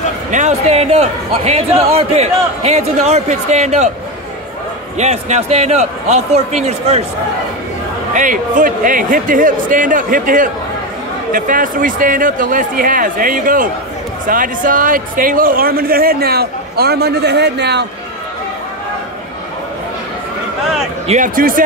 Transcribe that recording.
Now stand up. Hands in the armpit. Hands in the armpit, stand up. Yes, now stand up. All four fingers first. Hey, foot, hey, hip to hip, stand up, hip to hip. The faster we stand up, the less he has. There you go. Side to side, stay low, arm under the head now. Arm under the head now. You have 2 seconds.